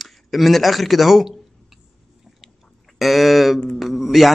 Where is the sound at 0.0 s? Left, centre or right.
Centre.